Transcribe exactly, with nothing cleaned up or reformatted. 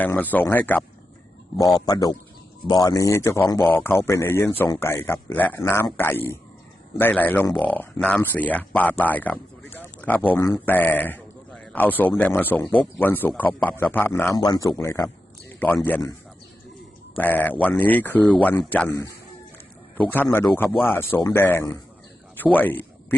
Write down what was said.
งมาส่งให้กับ บ่อปลาดุกบ่อนี้เจ้าของบ่อเขาเป็นเอเย่นส่งไก่ครับและน้ำไก่ ได้ไหลลงบ่อน้ำเสียปลาตายครับ ครับผมแต่ เอาโสมแดงมาส่งปุ๊บวันศุกร์เขาปรับสภาพน้ำวันศุกร์เลยครับตอนเย็น แต่วันนี้คือวันจันทร์ ทุกท่านมาดูครับว่าโสมแดง ช่วย